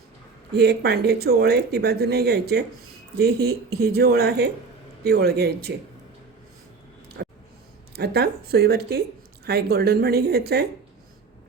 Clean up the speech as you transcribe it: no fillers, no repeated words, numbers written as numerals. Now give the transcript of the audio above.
ही एक पांढऱ्याची ओळ आहे, ती बाजू नाही घ्यायची, जी ही जी ओळ आहे ती ओळ घ्यायची. आता सुईवरती हा एक गोल्डन मणी घ्यायचा आहे.